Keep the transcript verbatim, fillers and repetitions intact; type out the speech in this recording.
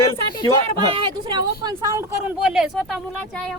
किंवा चार बाया आहे, दुसऱ्या ओपन साऊंड करून बोलले स्वतः मुलाच्या आई.